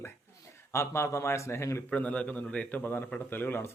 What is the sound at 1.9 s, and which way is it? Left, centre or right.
A man's voice, centre.